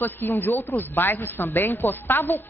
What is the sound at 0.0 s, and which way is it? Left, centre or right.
A woman's voice, left.